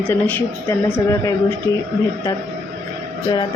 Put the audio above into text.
नशीब, त्यांना सगळ्या काही गोष्टी भेटतात. तर आता.